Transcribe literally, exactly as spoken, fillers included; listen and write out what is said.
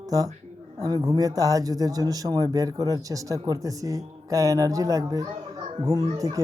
তো আমি ঘুমিয়ে তাহাজ্জুদের জন্য সময় বের করার চেষ্টা করতেছি, গায়ে এনার্জি লাগবে ঘুম থেকে।